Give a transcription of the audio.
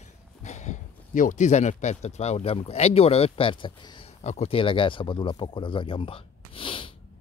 Jó, 15 percet vágok, de amikor 1 óra 5 percet, akkor tényleg elszabadul a pokol az agyamba.